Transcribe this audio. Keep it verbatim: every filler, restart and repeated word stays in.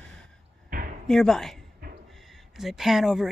Nearby, as I pan over.